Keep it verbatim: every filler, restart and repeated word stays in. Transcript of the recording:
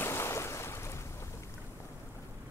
(no speech)